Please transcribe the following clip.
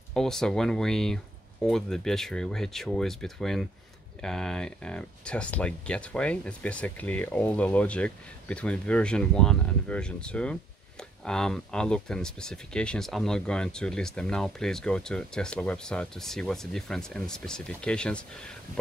Also, when we ordered the battery, we had choice between Tesla Gateway. It's basically all the logic between version 1 and version 2. I looked in the specifications. I'm not going to list them now. Please go to Tesla website to see what's the difference in the specifications.